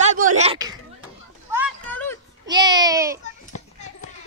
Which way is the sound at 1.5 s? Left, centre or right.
Centre.